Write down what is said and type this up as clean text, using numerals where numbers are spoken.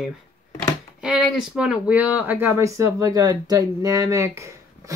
And I just spun a wheel. I got myself like a dynamic.